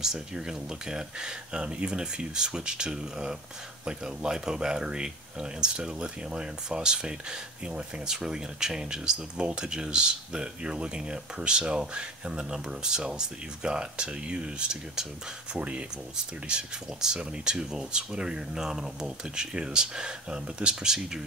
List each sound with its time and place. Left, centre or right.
0.0 s speech: centre